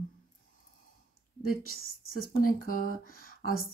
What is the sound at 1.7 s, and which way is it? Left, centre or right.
Speech, left.